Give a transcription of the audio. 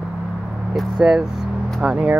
It says on here,